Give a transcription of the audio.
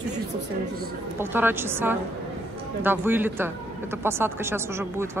Чуть-чуть совсем уже. 1,5 часа до вылета. Эта посадка сейчас уже будет.